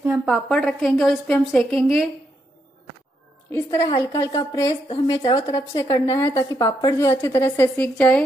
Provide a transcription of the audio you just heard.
हम पापड़ रखेंगे और इस पे हम सेकेंगे। इस तरह हल्का हल्का प्रेस हमें चारों तरफ से करना है ताकि पापड़ जो है अच्छी तरह से सीख जाए।